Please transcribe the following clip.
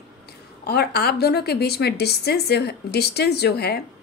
और आप दोनों के बीच में डिस्टेंस जो है।